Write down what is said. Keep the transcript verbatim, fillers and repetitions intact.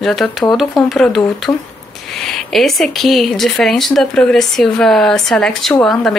Já tô todo com o produto. Esse aqui, diferente da progressiva Select One, da